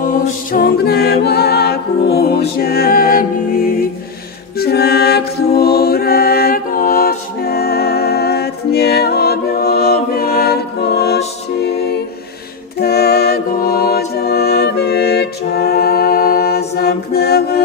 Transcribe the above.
Ściągnęła ku ziemi, że którego świat nie objął wielkości, tego dziewicze zamknęły.